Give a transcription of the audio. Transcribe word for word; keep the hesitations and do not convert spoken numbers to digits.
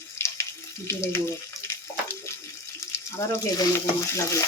জিরে গুঁড়ো। আবারও ভেজে নেবো মশলাগুলো।